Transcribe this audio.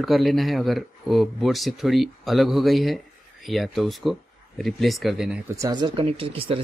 कर लेना है। अगर वो बोर्ड से थोड़ी अलग हो गई है या तो उसको रिप्लेस कर देना है। तो चार्जर कनेक्टर किस तरह।